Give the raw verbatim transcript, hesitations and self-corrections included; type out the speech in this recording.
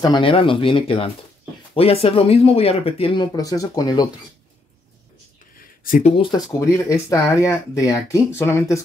Esta manera nos viene quedando. Voy a hacer lo mismo, voy a repetir el mismo proceso con el otro. Si tú gustas cubrir esta área de aquí, solamente es